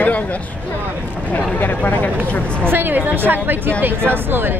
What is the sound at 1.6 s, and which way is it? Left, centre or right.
Speech, left.